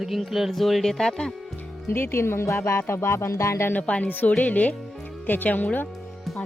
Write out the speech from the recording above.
गिंकलर जोडलेत, आता देतीन मग बाबा. आता बाबां दांडानं पाणी सोडेले त्याच्यामुळं.